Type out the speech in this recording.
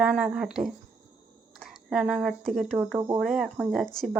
রানাঘাটে। রানাঘাট থেকে টোটো করে এখন যাচ্ছি।